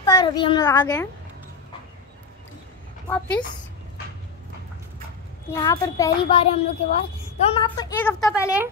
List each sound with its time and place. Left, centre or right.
0.0 s a child's voice: centre
3.1 s a woman's voice: centre
5.5 s a child's voice: centre